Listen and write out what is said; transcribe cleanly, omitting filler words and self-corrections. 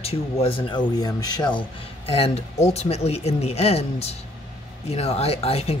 2 was an OEM shell, and ultimately in the end, you know, I think